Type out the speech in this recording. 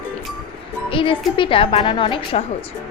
এই রেসিপিটা বানানো অনেক সহজ।